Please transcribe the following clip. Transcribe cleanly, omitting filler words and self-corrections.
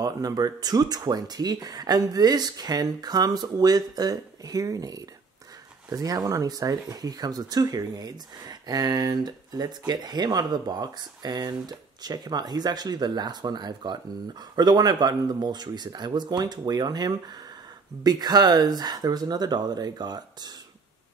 Number 220, and this Ken comes with a hearing aid. Does he have one on each side? He comes with two hearing aids, and let's get him out of the box and check him out. He's actually the last one I've gotten, or the one I've gotten the most recent. I was going to wait on him because there was another doll that I got.